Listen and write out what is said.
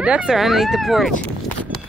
Ducks are underneath the porch.